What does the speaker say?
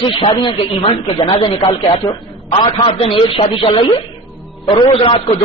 शादियां के ईमान के जनाजे निकाल के आते हो। 8-8 दिन एक शादी चल रही है और रोज रात को।